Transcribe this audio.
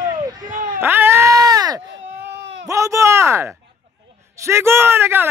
Aê! Vambora! Segura, galera!